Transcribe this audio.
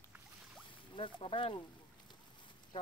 ลึกประมาณ